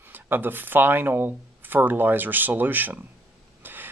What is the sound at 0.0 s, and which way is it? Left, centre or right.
Speech, right.